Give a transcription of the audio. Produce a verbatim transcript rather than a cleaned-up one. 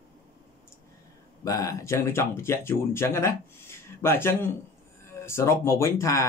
បាទ អញ្ចឹងនឹងចង់បញ្ជាក់ជូនអញ្ចឹងណា។ បាទ អញ្ចឹងសរុបមកវិញថា